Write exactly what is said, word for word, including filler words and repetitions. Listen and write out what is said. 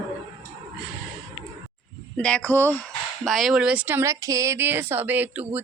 দেখো বাইরের পরিবেশটা, আমরা খেয়ে দিয়ে সবে একটু ঘুর।